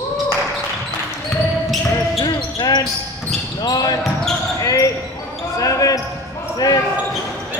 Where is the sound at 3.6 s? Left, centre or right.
Left.